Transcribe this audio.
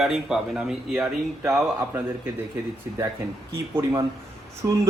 Earring পাবেন। আমি ইয়ারিংটাও আপনাদেরকে দেখে দিচ্ছি, দেখেন কি পরিমাণ সুন্দর।